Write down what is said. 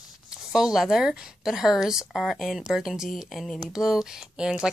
faux leather, but hers are in burgundy and navy blue. And like